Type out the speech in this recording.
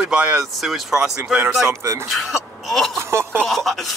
By a sewage processing plant or something. Oh, God.